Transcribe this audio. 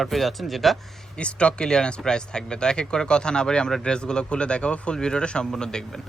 পেয়ে যাচ্ছেন, যেটা stock clearance price থাকবে। তো এক এক করে কথা না বাড়িয়ে আমরা ড্রেসগুলো খুলে দেখাবো, ফুল ভিডিওটা সম্পূর্ণ দেখবেন।